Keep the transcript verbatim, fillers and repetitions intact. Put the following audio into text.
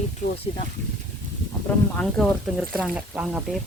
Rousey தான். அப்புறம் அங்கே ஒருத்தங்க இருக்கிறாங்க. வாங்க அப்படியே.